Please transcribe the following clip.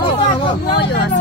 Un hoyo.